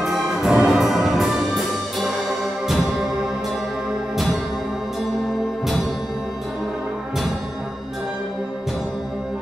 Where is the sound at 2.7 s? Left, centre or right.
Centre.